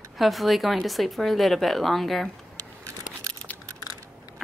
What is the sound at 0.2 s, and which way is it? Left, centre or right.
Speech, centre.